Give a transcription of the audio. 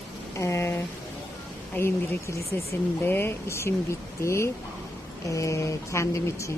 Ayınbiri Kilisesi'nde işim bitti. Kendim için.